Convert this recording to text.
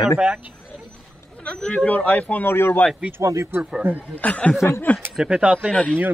Your back. Keep your iPhone or your wife. Which one do you prefer? Sepete atlayın hadi, iniyorum.